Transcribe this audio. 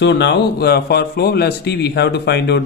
So now for flow velocity we have to find out